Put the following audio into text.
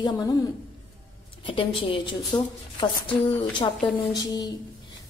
మనం అటెంప్ట్ చేయొచ్చు. So first chapter నుంచి.